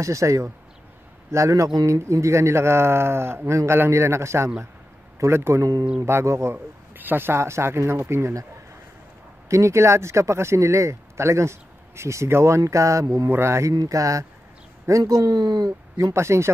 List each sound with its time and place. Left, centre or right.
0.0 s a man's voice: right
5.9 s speech: right
7.0 s speech: right
9.5 s speech: right
13.3 s speech: right
13.7 s speech: right
16.1 s speech: right